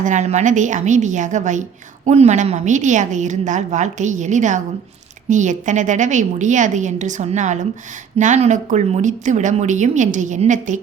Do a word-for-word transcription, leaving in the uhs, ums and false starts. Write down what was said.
அதனால் மனதை அமைதியாக வை. உன் மனம் அமைதியாக இருந்தால் வாழ்க்கை எளிதாகும். நீ எத்தனை தடவை முடியாது என்று சொன்னாலும் நான் உனக்குள் முடித்து விட முடியும் என்ற எண்ணத்தை.